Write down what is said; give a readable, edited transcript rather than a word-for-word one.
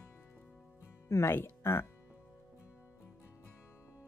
Maille 1.